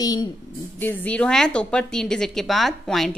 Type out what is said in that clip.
3 0 है तो ऊपर 3 डिजिट के बाद पॉइंट।